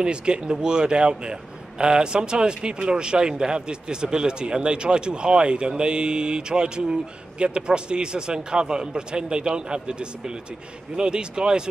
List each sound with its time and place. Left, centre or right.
0.0 s a man's voice: right